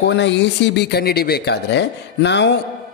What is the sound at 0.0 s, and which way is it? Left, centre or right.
A man's voice, left.